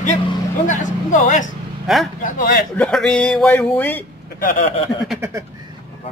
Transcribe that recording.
Gip, lu nggak gowes? Hah? Nggak gowes? Dari Waihui.